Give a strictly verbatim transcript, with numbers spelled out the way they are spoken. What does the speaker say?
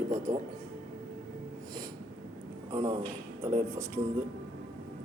பார்த்தோம். ஆனால் தலைவர் ஃபஸ்ட்லேருந்து.